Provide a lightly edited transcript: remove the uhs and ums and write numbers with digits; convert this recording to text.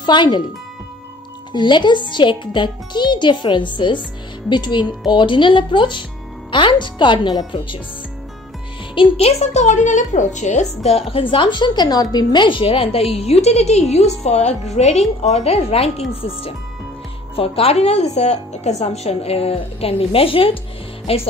Finally, let us check the key differences between ordinal approach and cardinal approaches. In case of the ordinal approaches, the consumption cannot be measured and the utility used for a grading or the ranking system. For cardinal, the consumption can be measured. It's